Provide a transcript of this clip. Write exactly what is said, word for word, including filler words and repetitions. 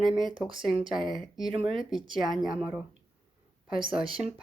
하나님의 독생자의 이름을 믿지 아니하므로 벌써 심판.